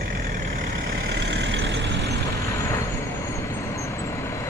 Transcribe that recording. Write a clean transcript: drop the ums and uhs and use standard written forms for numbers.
(no speech)